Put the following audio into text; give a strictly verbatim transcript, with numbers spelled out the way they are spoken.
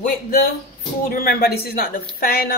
With the food, remember this is not the final.